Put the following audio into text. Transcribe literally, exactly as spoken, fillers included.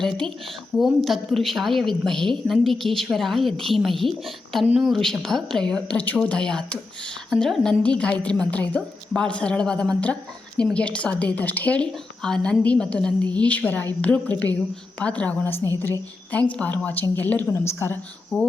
ಐತಿ. ಓಂ ತತ್ಪುರುಷಾಯ ವಿದ್ಮಹೇ ನಂದಿಕೇಶ್ವರಾಯ ಧೀಮಹಿ ತನ್ನೋ ವೃಷಭ ಪ್ರಯೋ ಪ್ರಚೋದಯಾತ್. ಅಂದ್ರೆ ನಂದಿ ಗಾಯತ್ರಿ ಮಂತ್ರ ಇದು. ಭಾಳ ಸರಳವಾದ ಮಂತ್ರ. ನಿಮಗೆ ಎಷ್ಟು ಸಾಧ್ಯ ಐತೆ ಅಷ್ಟು ಹೇಳಿ ಆ ನಂದಿ ಮತ್ತು ನಂದಿ ಈಶ್ವರ ಇಬ್ಬರೂ ಕೃಪೆಯು ಪಾತ್ರ ಆಗೋಣ ಸ್ನೇಹಿತರೆ. Thanks for watching. ಎಲ್ಲರಿಗೂ ನಮಸ್ಕಾರ. ಓಂ.